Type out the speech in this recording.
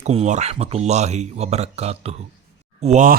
വറഹ്മത്തുള്ളാഹി വബറകാതുഹു.